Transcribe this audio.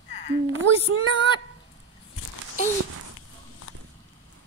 Was not a.